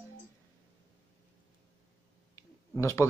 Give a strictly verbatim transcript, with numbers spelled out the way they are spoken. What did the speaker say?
Nos